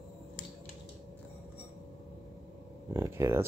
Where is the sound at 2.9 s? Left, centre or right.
Centre.